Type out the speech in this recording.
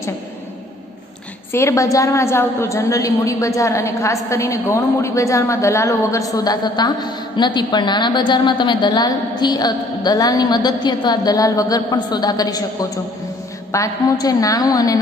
છે. શેર બજારમાં જાઓ તો જનરલી મૂડી બજાર અને ખાસ કરીને ગૌણ મૂડી બજારમાં દલાલો વગર સોદા થતા નથી, પણ નાણાં બજારમાં તમે દલાલની મદદથી અથવા દલાલ વગર પણ સોદા કરી શકો છો. પાંચમું છે નાણું અને